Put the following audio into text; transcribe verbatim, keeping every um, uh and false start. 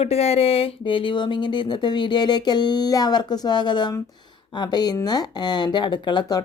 കൂട്ടുകാരെ, ഡെയിലി വോമിങ്ങിന്റെ ഇന്നത്തെ വീഡിയോയിലേക്ക് എല്ലാവർക്കും സ്വാഗതം. അപ്പോൾ ഇന്ന് എന്റെ അടുക്കള.